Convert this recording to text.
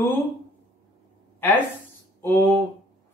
2SO.